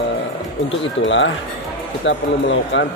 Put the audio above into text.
Untuk itulah kita perlu melakukan.